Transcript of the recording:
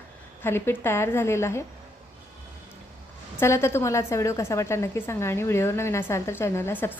थालीपीठ तयार झालेलं आहे. चला तर तुम्हाला आजचा व्हिडिओ कसा वाटला नक्की सांगा आणि व्हिडिओवर नवीन असाल तर चॅनलला सबस्क्राईब.